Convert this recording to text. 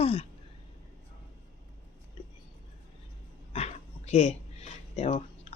อ่ะโอเค เดี๋ยว